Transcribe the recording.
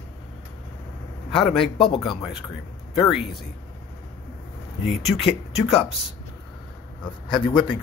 How to make bubblegum ice cream. Very easy. You need two cups of heavy whipping